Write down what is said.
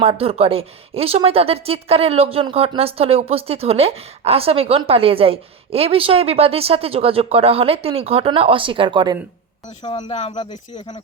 মারধর করে। এই সময় তাদের চিৎকারের লোকজন ঘটনাস্থলে উপস্থিত হলে আসামিগণ পালিয়ে যায়। এ বিষয়ে বিবাদীর সাথে যোগাযোগ করা হলে তিনি ঘটনা অস্বীকার করেন। সম্বন্ধে আমরা দেখছি এখানে।